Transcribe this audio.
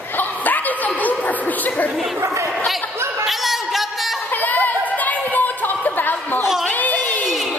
Oh, that is a blooper for sure. Hey, hello, Governor. Hello, today we're going to talk about my team.